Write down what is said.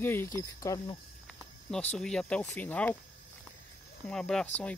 E aí que ficaram no nosso vídeo até o final. Um abração aí.